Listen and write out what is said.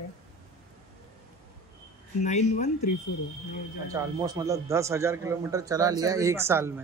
9134. अच्छा, ऑलमोस्ट मतलब 10,000 किलोमीटर चला लिया एक साल में।